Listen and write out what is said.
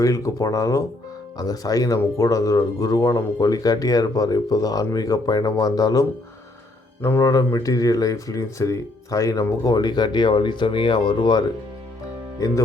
கோயிலுக்கு போனாலும் அங்கே சாயி நம்ம கூட வந்துடுவார். குருவாக நமக்கு வழிகாட்டியாக இருப்பார். எப்போதும் ஆன்மீக பயணமாக இருந்தாலும் நம்மளோட மெட்டீரியல் லைஃப்லேயும் சரி, சாயி நமக்கும் வழிகாட்டியாக வழித்துணையாக வருவார். எந்த